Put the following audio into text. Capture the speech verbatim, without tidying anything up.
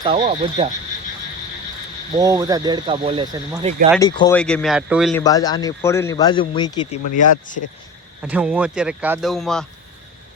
આવો આ બધા બહુ બધા દેડકા બોલે છે અને મારી ગાડી ખોવાઈ ગઈ. મેં આ ટુ વ્હીલની બાજુ, આની ફોર વ્હીલની બાજુ મૂકી હતી, મને યાદ છે. અને હું અત્યારે કાદવમાં.